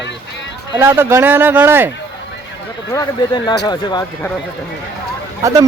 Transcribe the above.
એટલે આ તો ગણ્યા ના ગણાય. થોડાક 2-3 લાખ હશે, વાત કરો છો તમે. આ તો.